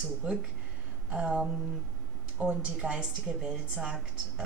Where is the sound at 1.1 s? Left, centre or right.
Right.